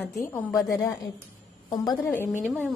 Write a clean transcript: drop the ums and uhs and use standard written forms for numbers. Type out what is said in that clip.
മതി. 9:30 മിനിമം.